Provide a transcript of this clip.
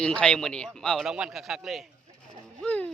อึ่งไข่มื้อนี้มาเอารางวัลคักๆเลย